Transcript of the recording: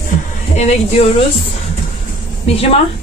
Eve gidiyoruz. Mihrimah.